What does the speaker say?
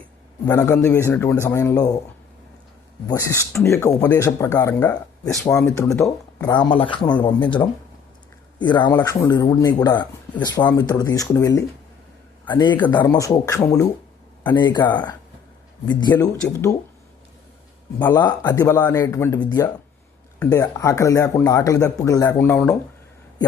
వెనకందు వేసినటువంటి సమయంలో వశిష్ఠుని యొక్క ఉపదేశ ప్రకారంగా విశ్వామిత్రునితో రామలక్ష్మణులను పంపించడం, ఈ రామలక్ష్మణులు ఇరువురిని కూడా విశ్వామిత్రుడు తీసుకుని వెళ్ళి అనేక ధర్మ సూక్ష్మములు, అనేక విద్యలు చెబుతూ బల అతిబల అనేటువంటి విద్య అంటే ఆకలి లేకుండా, ఆకలి దప్పులు లేకుండా ఉండడం.